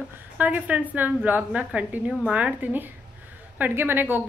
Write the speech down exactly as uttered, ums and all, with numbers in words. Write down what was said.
ಹಾಗೆ ಫ್ರೆಂಡ್ಸ್, ನಾನು ವ್ಲಾಗ್ನ ಕಂಟಿನ್ಯೂ ಮಾಡ್ತೀನಿ. ಅಡುಗೆ ಮನೆಗೆ ಹೋಗ್ಬೇಕು.